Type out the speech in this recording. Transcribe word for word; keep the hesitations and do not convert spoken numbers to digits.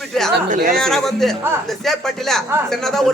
நேரா வந்து இந்த சேப்பட்டில சின்னதா ஒரு.